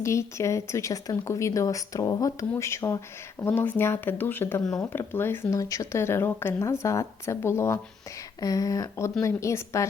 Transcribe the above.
Судіть цю частинку відео строго, тому що воно зняте дуже давно, приблизно 4 роки назад. Це було одним із перших.